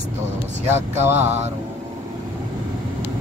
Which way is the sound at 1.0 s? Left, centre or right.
Centre.